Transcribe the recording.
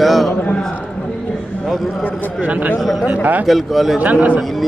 Medical college ಇಲ್ಲಿ.